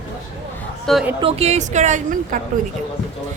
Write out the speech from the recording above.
তো Tokyo square আসবেন, কাটটা ওইদিকে।